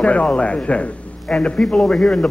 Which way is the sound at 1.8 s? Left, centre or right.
Left.